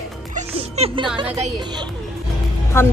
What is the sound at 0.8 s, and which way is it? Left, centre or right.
Speech, right.